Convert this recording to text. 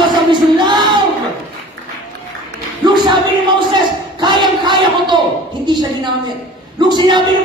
Of His love. Nung sabi ni Moses, "Kayang-kaya ko to," hindi siya ginamit. Nung sinabi ni